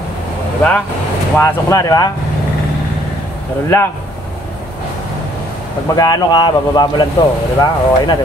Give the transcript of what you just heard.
Diba? Pumasok na, di ba? Ganun lang. Pag mag-ano ka, bababa mo lang to, di ba? Okay na, di ba?